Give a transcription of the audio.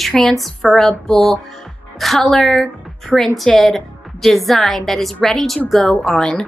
Transferable color printed design that is ready to go on.